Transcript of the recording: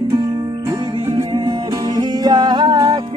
দুদিনেরই এক।